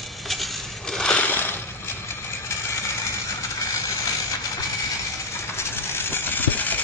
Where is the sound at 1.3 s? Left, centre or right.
Left.